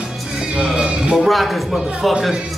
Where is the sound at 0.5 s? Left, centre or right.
Right.